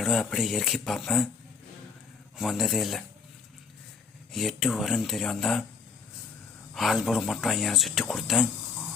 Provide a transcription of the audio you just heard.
அப்படியே இறக்கி பார்ப்பேன், வந்ததே இல்லை. 8 வரும்னு தெரியும் தான் ஆல் போர்டு மட்டும் 5000 செட்டு கொடுத்தேன்.